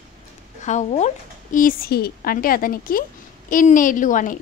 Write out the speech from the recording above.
How old is he అంటే అతనికి ఎన్నేళ్ళు అని.